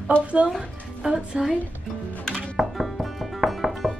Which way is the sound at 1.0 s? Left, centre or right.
Centre.